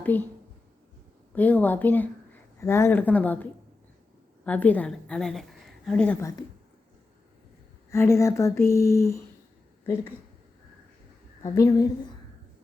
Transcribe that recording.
പാപ്പി പോയോ? പാപ്പീനെ അതാ കിടക്കുന്ന പാപ്പി. പാപ്പി ഇതാണ് അവിടെ അവിടെ അവിടെ ഇതാ പാപ്പി, അവിടെ ഇതാ പാപ്പി. പോയെടുക്ക് പാപ്പീനെ, പോയെടുക്ക്.